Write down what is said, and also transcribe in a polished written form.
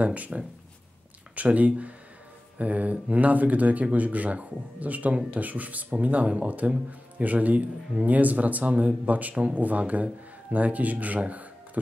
Czyli nawyk do jakiegoś grzechu. Zresztą też już wspominałem o tym, jeżeli nie zwracamy baczną uwagę na jakiś grzech,